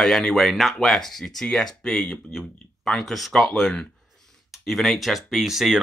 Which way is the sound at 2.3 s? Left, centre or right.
Centre.